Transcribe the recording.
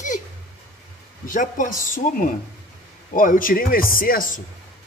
Ih, já passou, mano. Ó, eu tirei o excesso.